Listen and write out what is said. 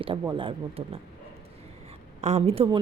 সেটা বলার মতো না। আমি তো মনে